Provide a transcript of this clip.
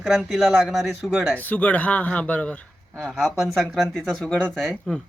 संक्रांतीला लागणारे सुगड आहे. सुगड, हा हा बरोबर. हा पण संक्रांतीचा सुगडच आहे.